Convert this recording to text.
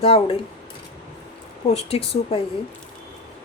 आवडेल. पौष्टिक सूप आहे हे.